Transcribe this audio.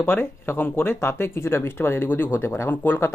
পারে, এরকম করে তাতে কিছুটা বৃষ্টিপাত এদিক ওদিক হতে পারে। এখন কলকাতা।